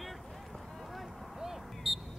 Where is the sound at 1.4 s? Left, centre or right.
Centre.